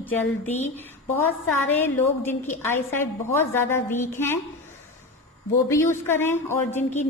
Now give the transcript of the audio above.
जल्दी। बहुत सारे लोग जिनकी आईसाइट बहुत ज़्यादा वीक हैं वो भी यूज़ करें, और जिनकी